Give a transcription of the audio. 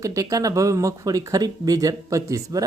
કે ટેકાના ભાવે મગફળી ખરીફ 2025, બરાબર.